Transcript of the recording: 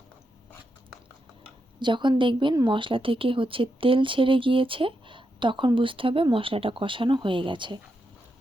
যখন দেখবেন মশলা থেকে হচ্ছে তেল ছেড়ে গিয়েছে, তখন বুঝতে হবে মশলাটা কষানো হয়ে গেছে।